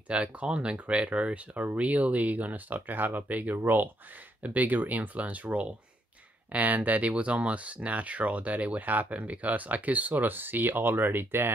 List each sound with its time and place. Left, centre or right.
0.1 s speech: right